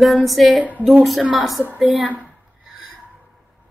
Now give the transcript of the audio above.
Gun से दूर से मार सकते हैं।